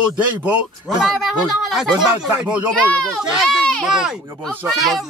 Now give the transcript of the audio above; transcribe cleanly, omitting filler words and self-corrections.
Day, bro. Right, hold on. Bro, it's not, bro, yo, bro, yo, bro. Yo, bro, shut up.